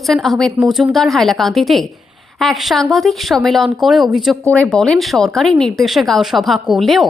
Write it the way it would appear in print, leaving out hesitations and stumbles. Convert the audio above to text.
হোসেন আহমেদ মজুমদার হাইলাকান্দিতে এক সাংবাদিক সম্মেলন করে অভিযোগ করে বলেন, সরকারি নির্দেশে গাঁওসভা করলেও